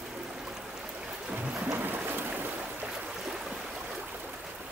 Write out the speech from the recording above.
(no speech)